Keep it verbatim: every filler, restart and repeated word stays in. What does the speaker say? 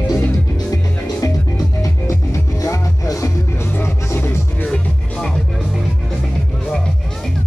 God has given us his spirit of power and love.